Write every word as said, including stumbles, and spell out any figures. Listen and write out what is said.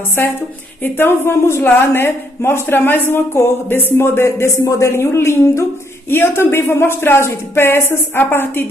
Certo? Então, vamos lá, né, mostrar mais uma cor desse, mode- desse modelinho lindo. E eu também vou mostrar, gente, peças a partir